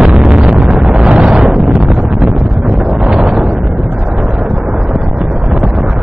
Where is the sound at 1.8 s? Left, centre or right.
Centre.